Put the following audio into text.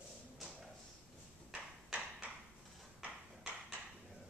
S. We have.